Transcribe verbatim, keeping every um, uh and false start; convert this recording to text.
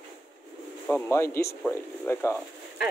But my display like a.